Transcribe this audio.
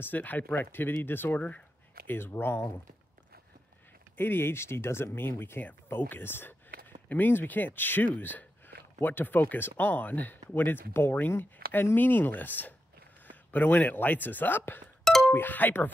Hyperactivity disorder is wrong. ADHD doesn't mean we can't focus. It means we can't choose what to focus on when it's boring and meaningless. But when it lights us up, we hyper.